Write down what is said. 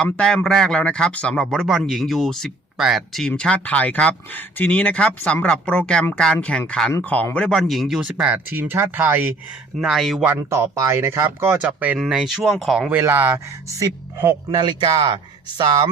แต้มแรกแล้วนะครับสำหรับวอลเลย์บอลหญิงU18 ทีมชาติไทยครับ ทีนี้นะครับสำหรับโปรแกรมการแข่งขันของวอลเลย์บอลหญิง U18 ทีมชาติไทยในวันต่อไปนะครับ ก็จะเป็นในช่วงของเวลา 16 นาฬิกา